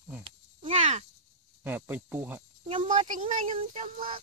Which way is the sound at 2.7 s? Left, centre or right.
Right.